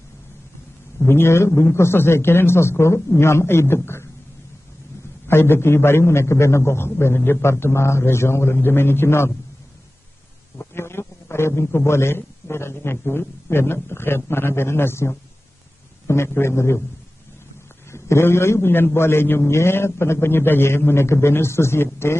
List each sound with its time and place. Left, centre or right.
1.0 s a man's voice: left
5.3 s a man's voice: left
10.6 s a sound: left
11.6 s a man's voice: left
17.9 s a man's voice: left